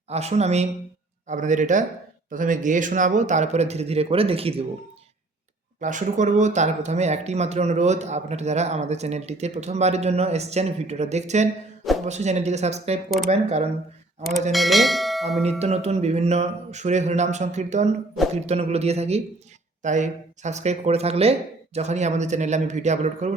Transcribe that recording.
আসুন আমি আপনাদের এটা প্রথমে গেয়ে শোনাবো, তারপরে ধীরে ধীরে করে দেখিয়ে দেবো। ক্লাস শুরু করব। তার প্রথমে একটি মাত্র অনুরোধ, আপনারা যারা আমাদের চ্যানেলটিতে প্রথমবারের জন্য এসছেন, ভিডিওটা দেখছেন, অবশ্যই চ্যানেলটিকে সাবস্ক্রাইব করবেন, কারণ আমাদের চ্যানেলে আমি নিত্য নতুন বিভিন্ন সুরে হরিনাম সংকীর্তন ও কীর্তনগুলো দিয়ে থাকি। তাই সাবস্ক্রাইব করে থাকলে যখনই আমাদের চ্যানেলে আমি ভিডিও আপলোড করব।